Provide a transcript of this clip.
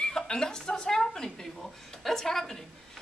And that's happening, people. That's happening.